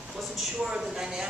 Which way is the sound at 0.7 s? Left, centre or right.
Centre.